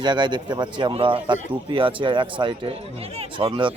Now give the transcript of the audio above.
জায়গায় দেখতে পাচ্ছি আমরা তার টুপি আছে এক সাইডে, সন্দেহ।